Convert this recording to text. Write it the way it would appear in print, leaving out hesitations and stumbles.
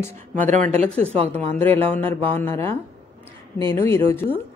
మధుర వంటలకు సుస్వాగతం. అందరూ ఎలా ఉన్నారు? బాగున్నారా? నేను ఈరోజు